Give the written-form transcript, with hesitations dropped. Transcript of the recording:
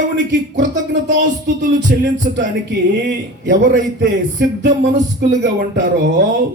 దేవునికి కృతజ్ఞతాస్తుతులు చెల్లించటానికి ఎవరైతే సిద్ధ మనస్కులుగా ఉంటారో.